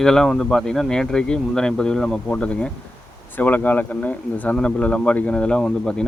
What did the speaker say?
இதெல்லாம் வந்து பார்த்திங்கன்னா நேற்றைக்கு முந்தின பதிவில் நம்ம போட்டதுங்க. செவல காலக்கன்று, இந்த சந்தனப்பிள்ளை லம்பாடி கன்று இதெல்லாம் வந்து பார்த்திங்கன்னா.